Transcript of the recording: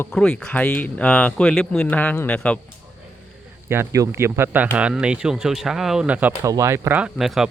กล้วยไข่กล้วยเล็บมือนางนะครับ ญาติโยมเตรียมภัตตาหารในช่วงเช้าๆนะครับ ถวายพระนะครับ